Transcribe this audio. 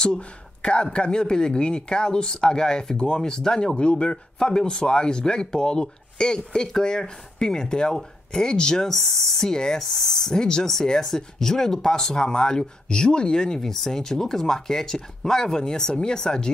Camila Pellegrini, Carlos HF Gomes, Daniel Gruber, Fabiano Soares, Greg Polo, Eclair Pimentel, Redian CS, Júlia do Passo Ramalho, Juliane Vicente, Lucas Marchetti, Mara Vanessa, Mia Sardini,